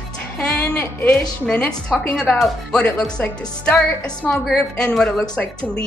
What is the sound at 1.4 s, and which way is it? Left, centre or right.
A woman's voice, centre.